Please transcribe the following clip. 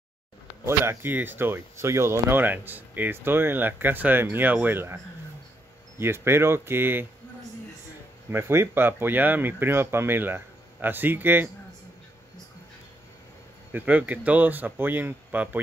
Hola, aquí estoy. Soy yo, Don Orange. Estoy en la casa de mi abuela. Y espero que... Me fui para apoyar a mi prima Pamela. Así que espero que todos apoyen para apoyar.